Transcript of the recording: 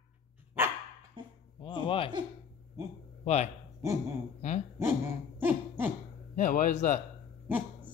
Why? Why? Huh? Yeah, why is that?